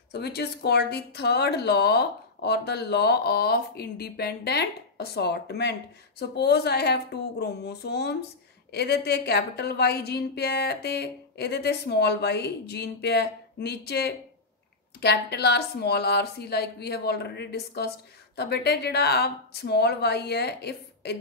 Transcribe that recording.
So which is called the third law or the law of independent assortment. Suppose I have two chromosomes. ایہدے تے capital Y جین پیا ہے تے ایہدے تے small y جین پیا ہے۔ نیچے capital R small r C, like we have already discussed. تاں بیٹے، جیہڑا آ سمال y ہے، if.